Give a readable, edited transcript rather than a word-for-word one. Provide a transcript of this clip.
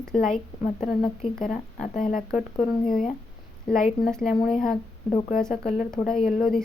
Like मात्र नक्की करा. आता ह्याला कट करून घेऊया. लाईट नसल्यामुळे हा ढोकळ्याचा कलर थोडा येलो दिसतो.